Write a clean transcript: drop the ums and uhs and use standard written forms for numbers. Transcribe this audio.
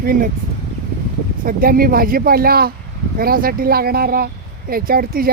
दाखवीनच. सध्या मी भाजीपाला घरासाठी लागणारा याच्यावरती.